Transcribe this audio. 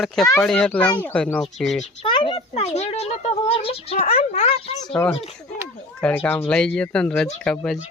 પડખે પડી એટલે આમ કોઈ ન પીવે. ઘડીક આમ લઈ ગયા હતા ને રજકા બાજુ.